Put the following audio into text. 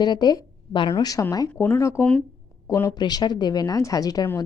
এটাতে বানানোর সময় কোনো রকম কোনো প্রেশার দেবে না ঝাঁঝিটার মধ্যে।